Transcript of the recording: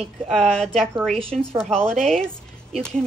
Decorations for holidays. You can